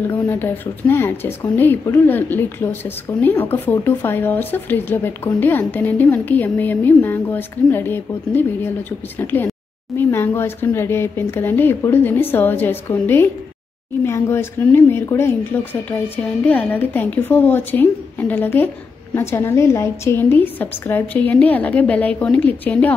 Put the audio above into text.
ఉన్న డ్రై ఫ్రూట్స్ని యాడ్ చేసుకోండి. ఇప్పుడు లిడ్ క్లోజ్ చేసుకొని ఒక 4 to 5 hours ఫ్రిడ్జ్లో పెట్టుకోండి. అంతేనండి, మనకి yummy yummy mango ice cream ready అయిపోతుంది. వీడియోలో చూపించినట్లు మీ mango ice cream ready అయిపోయింది కదండి. ఇప్పుడు దీన్ని సర్వ్ చేసుకోండి. ఈ మ్యాంగో ఐస్ క్రీమ్ని మీరు కూడా ఇంట్లో ఒకసారి ట్రై చేయండి. అలాగే thank you for watching. And అలాగే నా ఛానల్ని లైక్ చేయండి, సబ్స్క్రైబ్ చేయండి, అలాగే బెల్ ఐకాన్ని క్లిక్ చేయండి.